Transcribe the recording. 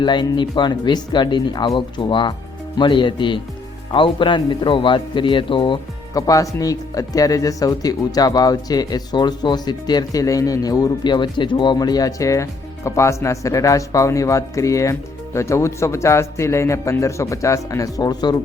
લાઇનની પણ 20 ગાડીની આવક જોવા મળી હતી. આ ઉપરાંત મિત્રો, વાત કરીએ તો કપાસની અત્યારે જે સૌથી ઊંચા ભાવ છે એ 1670થી લઈને 90 રૂપિયા વચ્ચે જોવા મળ્યા છે. કપાસના સરેરાશ ભાવની વાત કરીએ તો 1450થી લઈને 1550 અને 1600 રૂપિયા.